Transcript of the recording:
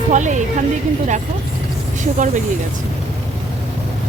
ফলে এখান দিয়ে কিন্তু দেখো শেকড় বেরিয়ে গেছে।